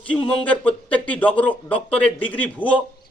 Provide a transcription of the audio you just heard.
পশ্চিমবঙ্গের প্রত্যেকটি ডক্টরের ডিগ্রি ভুয়ো।